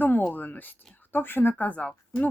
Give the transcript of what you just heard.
Домовленості. Хто б що не казав. Ну,